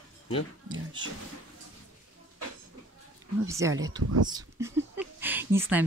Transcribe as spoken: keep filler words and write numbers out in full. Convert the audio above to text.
Нет? Yeah, sure. Мы взяли эту вазу. Не знаем.